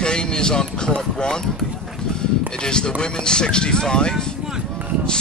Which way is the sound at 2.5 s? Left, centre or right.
Centre.